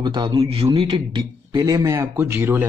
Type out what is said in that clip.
बता दूं यूनिट पहले मैं आपको जीरो।